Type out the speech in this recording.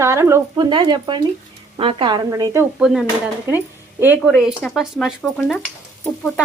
కారంలో ఉప్పు ఉందా చెప్పండి? మా కారంలోనైతే ఉప్పు ఉందన్నమాట. అందుకని ఏ కూర చేసినా ఫస్ట్ మర్చిపోకుండా ఉప్పు.